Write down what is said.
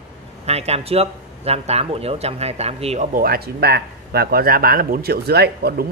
Hai cam trước, RAM 8, bộ nhớ 128 GB, Oppo A93 và có giá bán là 4,5 triệu, có đúng.